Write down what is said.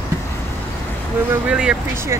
We will really appreciate.